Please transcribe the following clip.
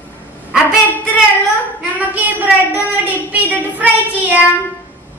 അപ്പൊ എത്രയേ ഉള്ളൂ. നമുക്ക് ഈ ബ്രെഡ് ഒന്ന് ഡിപ്പ് ചെയ്തിട്ട് ഫ്രൈ ചെയ്യാം.